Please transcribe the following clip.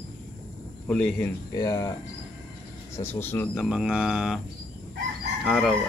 hulihin. Kaya sa susunod na mga araw.